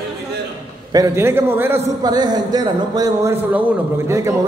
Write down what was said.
Pero tiene que mover a su pareja entera, no puede mover solo a uno, porque tiene que mover.